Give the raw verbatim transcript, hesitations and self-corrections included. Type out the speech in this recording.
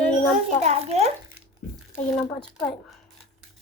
Nampak. Kita ada. Lagi nampak cepat.